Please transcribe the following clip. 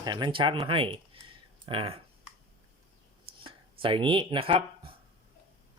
แถมแท่นชาร์จมาให้ ใส่งี้นะครับ